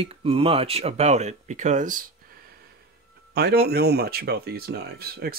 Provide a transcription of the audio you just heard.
Much about it because I don't know much about these knives.